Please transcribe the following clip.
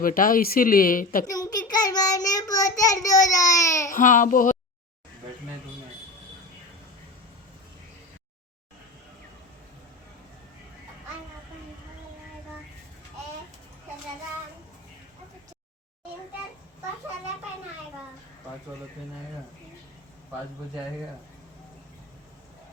बेटा, इसीलिए तक। तुमके कमर में बहुत दर्द हो रहा है। हाँ, बहुत। बैठना है तुम्हें? 5 वाला पेन आएगा, 5 बजे आएगा।